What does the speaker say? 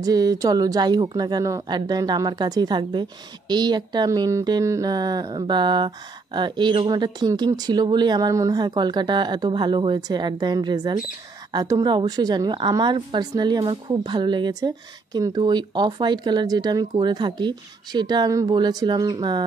যে চলো যাই হোক না কেন at the end আমার কাছেই থাকবে, এই একটা মেনটেন বা এইরকম একটা থিঙ্কিং ছিল বলেই আমার মনে হয় কলকাটা এত ভালো হয়েছে at the end result. আর তোমরা অবশ্যই জানিও, আমার পার্সোনালি আমার খুব ভালো লেগেছে। কিন্তু ওই off white colour যেটা আমি করে থাকি সেটা আমি বলেছিলাম।